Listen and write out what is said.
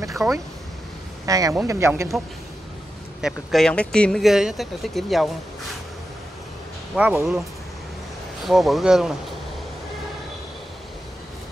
Mét khối, 2400 vòng trên phút. Đẹp cực kỳ, không biết kim mới ghê, chắc là tiết kiệm dầu. Quá bự luôn. Vô bự ghê luôn nè.